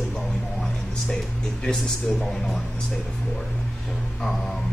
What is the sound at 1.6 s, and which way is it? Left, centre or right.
Speech, centre.